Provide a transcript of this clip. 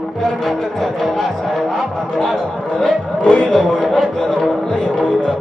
कर्नाटकच्या जलाशयाला भंगाळ पडलं, होईल होईल जलप्रलय होईल.